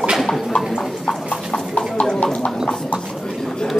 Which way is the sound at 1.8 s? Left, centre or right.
Left.